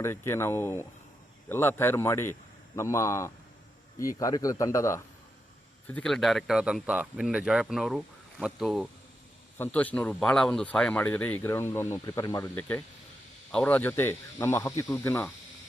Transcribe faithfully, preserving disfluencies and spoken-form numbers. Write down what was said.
ಮಾಡೋದಕ್ಕೆ ನಾವು ಎಲ್ಲ ತಯಾರು ಮಾಡಿ ನಮ್ಮ ಈ ಕಾರ್ಯಕ್ರಮ ತಂಡದ ಫಿಸಿಕಲ್ ಡೈರೆಕ್ಟರ್ ಆದಂಥ ಮಿನ್ನೆ ಜಯಪ್ಪನವರು ಮತ್ತು ಸಂತೋಷ್ನವರು ಭಾಳ ಒಂದು ಸಹಾಯ ಮಾಡಿದರೆ ಈ ಗ್ರೌಂಡನ್ನು ಪ್ರಿಪೇರ್ ಮಾಡಲಿಕ್ಕೆ. ಅವರ ಜೊತೆ ನಮ್ಮ ಹಾಕಿ ಕೂರ್ಗಿನ.